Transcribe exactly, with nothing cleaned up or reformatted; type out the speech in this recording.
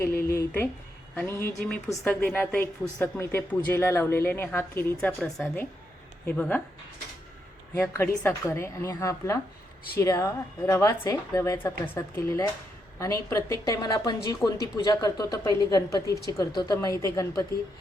केलेली आहे इथे. आणि हे जी मी पुस्तक देणार, तर एक पुस्तक मी इथे पूजेला लावलेले आहे आणि हा खिरीचा प्रसाद आहे. हे बघा, ह्या खडी साखर आहे आणि हा आपला शिरा रवाच आहे, रव्याचा प्रसाद केलेला आहे. आणि प्रत्येक टायमाला आपण जी कोणती पूजा करतो, तर पहिली गणपतीची करतो. तर मग इथे गणपती.